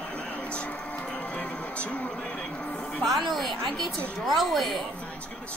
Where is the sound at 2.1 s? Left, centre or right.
Centre.